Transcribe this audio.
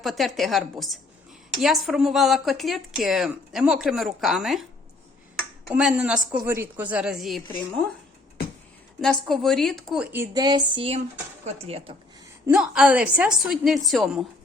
Потертий гарбуз. Я сформувала котлетки мокрими руками. У мене на сковорідку, зараз її прийму. На сковорідку іде 7 котлеток. Ну, але вся суть не в цьому.